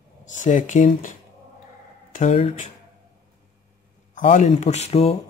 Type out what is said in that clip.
Second, third, all inputs low.